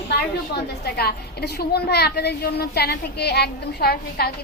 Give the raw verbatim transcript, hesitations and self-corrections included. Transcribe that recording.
বারোশো পঞ্চাশ টাকা। এটা সুমন ভাই আপনাদের জন্য চায়না থেকে একদম সরাসরি কালকে।